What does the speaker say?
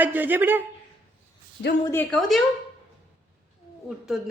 જોજે બેટા, જો હું દેખાવ દેવું ઉઠતો જ.